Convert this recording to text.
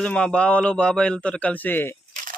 మా బావలు బాబాయిలతో కలిసి.